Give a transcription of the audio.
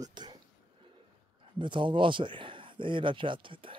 Metangaser. Det gillar träet, vet du.